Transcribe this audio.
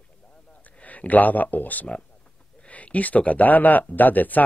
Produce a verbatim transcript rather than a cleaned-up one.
Glava osma. Istoga dana dade car.